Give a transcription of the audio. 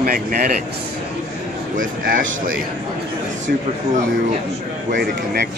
Magnetics with Ashley. A super cool new way to connect.